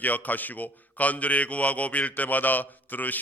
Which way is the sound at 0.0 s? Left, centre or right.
Left.